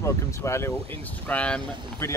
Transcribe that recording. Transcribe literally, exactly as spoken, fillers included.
Welcome to our little Instagram video.